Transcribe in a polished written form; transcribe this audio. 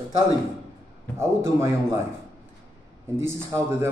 I'm telling you, I will do my own life. And this is how the devil.